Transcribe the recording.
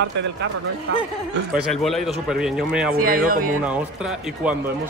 Parte del carro, no está. Pues el vuelo ha ido súper bien. Yo me he aburrido como una ostra y cuando hemos